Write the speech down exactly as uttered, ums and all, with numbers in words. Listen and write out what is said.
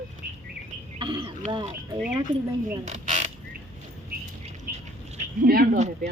બસ, એ રાખડી બાંધવાની. પેંડો હે.